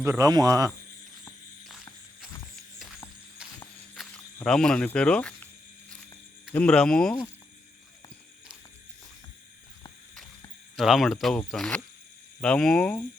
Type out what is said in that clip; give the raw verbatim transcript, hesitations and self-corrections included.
పేరు రాము? రామునా నీ పేరు? ఏం రాము? రాము అంటే తోపుతాను. రాము.